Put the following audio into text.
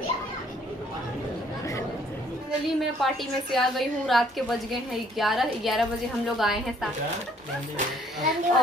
Finally मैं party में से आ गई हूँ। रात के बज गए हैं 11 बजे हम लोग आए हैं साथ।